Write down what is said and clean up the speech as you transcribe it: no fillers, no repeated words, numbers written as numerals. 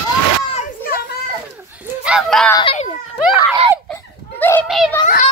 Run! Run! Leave me behind!